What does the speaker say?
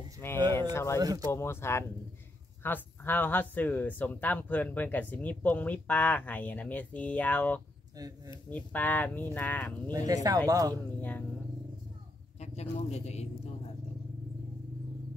แม่น สาวลอยมีโปรโมชั่น เฮาซื้อส้มตำเพิ่น เพิ่นก็สิมีปงมีปลาให้นะแม่เสี่ยว เออ เออ มีปลา มีน้ำ มี ไปแต่เช้าบ่ ไอติม มีหยัง จักโมงเดี๋ยวเจ้าเอสิโทรหา